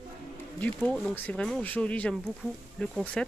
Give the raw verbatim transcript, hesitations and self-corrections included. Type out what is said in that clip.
Du pot. Donc c'est vraiment joli, j'aime beaucoup le concept.